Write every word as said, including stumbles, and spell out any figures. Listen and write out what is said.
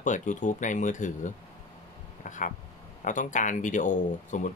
เปิด YouTube ในมือถือ นะครับ เราต้องการวิดีโอสมมุติ